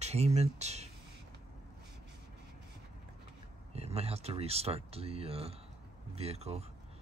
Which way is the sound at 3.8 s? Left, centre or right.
Centre.